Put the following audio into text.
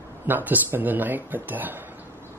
Not to spend the night, but to